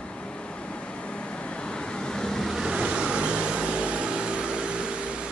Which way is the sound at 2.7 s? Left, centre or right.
Centre.